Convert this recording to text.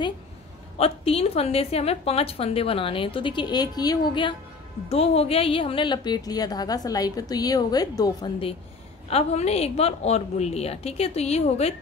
और 3 फंदे से हमें 5 फंदे बनाने हैं। तो देखिए एक ये हो गया, 2 हो गया, ये हमने लपेट लिया धागा सिलाई पे, तो ये हो गए 2 फंदे। अब हमने एक बार और बुन लिया, ठीक है, तो ये हो गए।